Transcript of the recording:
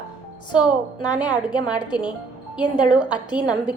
So ನಾನೇ ಅಡುಗೆ ಮಾಡ್ತೀನಿ ಎಂದಳು ಅತಿ ನಂಬಿಕೆ.